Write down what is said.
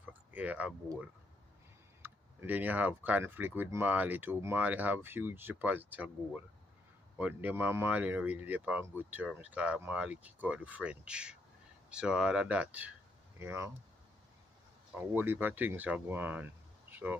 Yeah, a gold. And then you have conflict with Mali too. Mali have huge deposits of gold. But them and Mali not really deh on good terms because Mali kick out the French. So all of that, you know, a whole heap of things are going on. So.